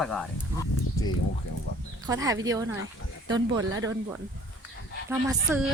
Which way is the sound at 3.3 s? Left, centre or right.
Right.